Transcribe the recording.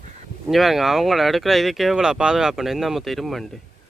இங்கே பாருங்க, அவங்கள எடுக்கிற இதுக்கே இவ்வளோ பாதுகாப்பு. என்ன மொத்தம் இருமண்டு.